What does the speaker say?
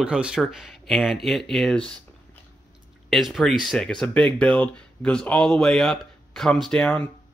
Coaster, and it is pretty sick. It's a big build. It goes all the way up, comes down.